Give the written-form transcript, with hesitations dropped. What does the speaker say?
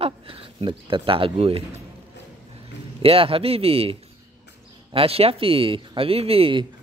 Nagtatago eh. Yeah, Habibi. Ah, Shafi. Habibi.